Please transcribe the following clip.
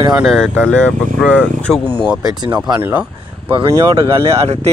န့ၣ် တၢ်လၢပကြၢးဆိကမိၣ်အီၤပဲာ်ထံနီၤဖးန့ၣ်လီၤ. ပှၤကညီတဂၤလၢအတတဲ